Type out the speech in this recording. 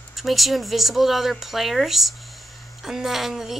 which makes you invisible to other players. And then the